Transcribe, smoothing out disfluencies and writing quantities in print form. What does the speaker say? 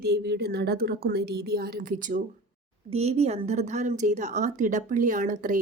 ദേവിയുടെ നട തുറക്കുന്ന രീതി ആരംഭിച്ചു. ദേവി അന്തർധാനം ചെയ്ത ആ തിടപ്പള്ളിയാണത്രേ.